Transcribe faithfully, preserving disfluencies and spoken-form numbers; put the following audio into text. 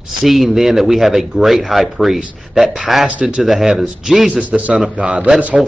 Seeing then that we have a great high priest that passed into the heavens, Jesus the Son of God, let us hold